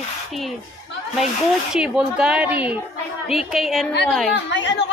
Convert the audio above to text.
50. May Gucci, Bulgari, DKNY. May ano.